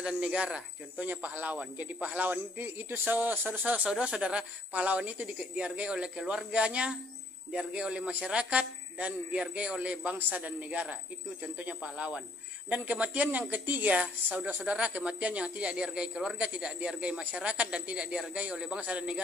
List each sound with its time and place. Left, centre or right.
0.0 s speech: centre
4.0 s speech: centre